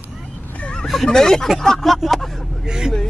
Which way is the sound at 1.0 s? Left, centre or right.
Centre.